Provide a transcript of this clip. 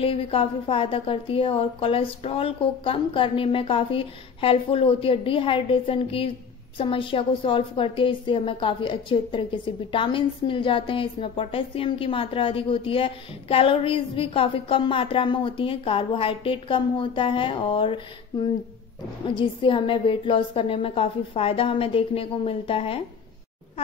लिए भी काफ़ी फ़ायदा करती है और कोलेस्ट्रॉल को कम करने में काफ़ी हेल्पफुल होती है। डिहाइड्रेशन की समस्या को सॉल्व करती है। इससे हमें काफ़ी अच्छे तरीके से विटामिन्स मिल जाते हैं। इसमें पोटेशियम की मात्रा अधिक होती है, कैलोरीज भी काफ़ी कम मात्रा में होती हैं, कार्बोहाइड्रेट कम होता है और जिससे हमें वेट लॉस करने में काफ़ी फ़ायदा हमें देखने को मिलता है।